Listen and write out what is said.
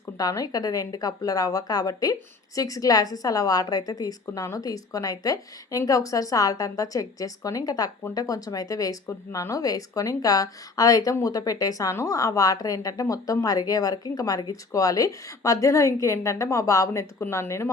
తీసుకుంటాను. ఇక్కడ 2 కప్పుల రవ్వ కాబట్టి 6 గ్లాసెస్ అలా వాటర్ అయితే తీసుకున్నాను. తీసుకొని అయితే ఇంకా ఒకసారి సాల్ట్ అంతా చెక్ చేసుకొని ఇంకా తక్కువ ఉంటే కొంచెం అయితే వేసుకుంటున్నాను. వేసుకొని ఇంకా అదైతే మూత పెట్టేసాను. ఆ వాటర్ ఏంటంటే మొత్తం మరిగే వరకు ఇంకా మరిగించుకోవాలి. మధ్యలో ఇంకేంటంటే మా బాబుని ఎత్తుకున్నాను నేను.